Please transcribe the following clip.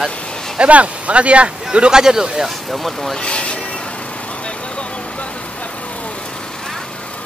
Bang, makasih ya. Duduk aja dulu. Ayo, umur tunggu lagi.